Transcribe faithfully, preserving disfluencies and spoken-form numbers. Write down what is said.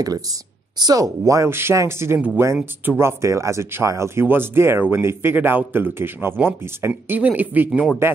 Poneglyphs. So, while Shanks didn't went to Laugh Tale as a child, he was there when they figured out the location of One Piece. And even if we ignore that